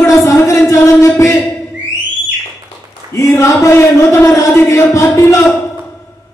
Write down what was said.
కూడా సహకరించాలని చెప్పి ఈ రాబోయే నూతన రాజకీయ పార్టీలో.